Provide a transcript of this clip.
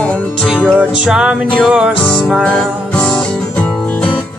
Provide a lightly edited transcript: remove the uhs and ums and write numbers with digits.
To your charm and your smiles.